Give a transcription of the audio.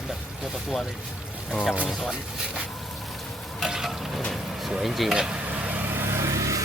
แบบตัวต่อตัวเลย อ๋อ จับมือสอน สวยจริงๆครับ